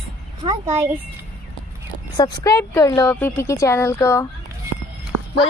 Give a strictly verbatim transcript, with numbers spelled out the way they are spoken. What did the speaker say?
Hi guys. Subscribe कर लो PP के channel को।